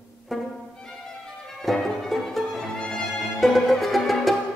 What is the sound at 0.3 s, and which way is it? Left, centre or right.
Music, centre.